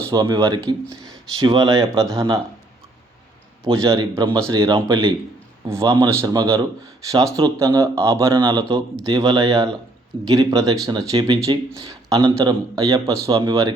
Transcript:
స్వామివారికి శివాలయ ప్రధాన పూజారి బ్రహ్మశ్రీ రాంపల్లి వామన శర్మ గారు శాస్త్రోక్తంగా ఆభరణాలతో దేవాలయాల గిరి ప్రదక్షిణ చేపించి అనంతరం అయ్యప్ప స్వామివారికి.